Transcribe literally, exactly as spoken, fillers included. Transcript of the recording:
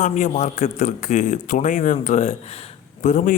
இஸ்லாமிய மார்க்கத்திற்கு துணை நின்ற பெருமை.